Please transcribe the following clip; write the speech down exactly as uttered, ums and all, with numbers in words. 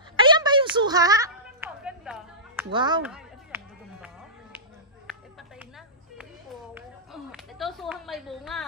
Ayan ba yung suha? Wow. Eh, patay na. Ito, suhang may bunga.